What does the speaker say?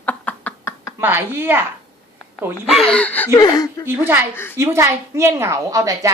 หมาเหี้ยโถอีผู้ชายอีผู้ชายอีผู้ชายอีผู้ชายเงียบเหงาเอาแต่ใจ